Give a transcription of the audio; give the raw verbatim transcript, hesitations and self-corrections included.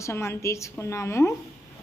అని తీసుకున్నాము.